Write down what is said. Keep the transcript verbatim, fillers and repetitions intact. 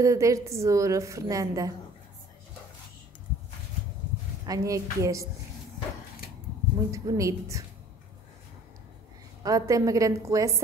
Verdadeiro tesouro, a Fernanda. Olhem aqui este. Muito bonito. Ela tem uma grande coleção.